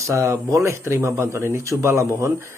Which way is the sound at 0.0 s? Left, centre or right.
Right.